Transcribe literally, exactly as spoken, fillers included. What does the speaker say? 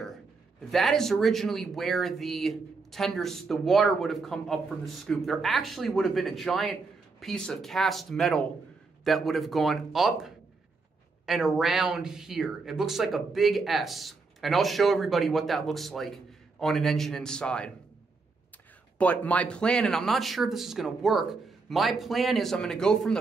That is originally where the tender, the water would have come up from the scoop. There actually would have been a giant piece of cast metal that would have gone up and around here. It looks like a big S, and I'll show everybody what that looks like on an engine inside. But my plan, and I'm not sure if this is gonna work, my plan is I'm gonna go from the